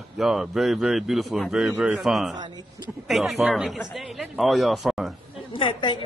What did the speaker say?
Y'all are very, very beautiful and very, very fine. Y'all fine. All y'all fine. Thank you.